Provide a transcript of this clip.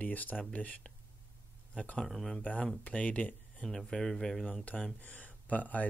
Established. I can't remember. I haven't played it in a very, very long time, but I